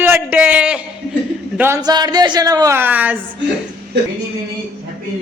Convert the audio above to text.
Birthday. डॉनचा वाढदिवस आहे ना बुवा आज. Many many happy.